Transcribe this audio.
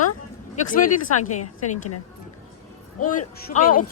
Yoksa böyle değildi sanki seninkinin. O, Şu aa, o.